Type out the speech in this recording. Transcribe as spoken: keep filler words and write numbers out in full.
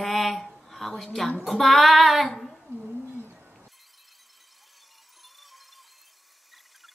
하고 싶지 않구만.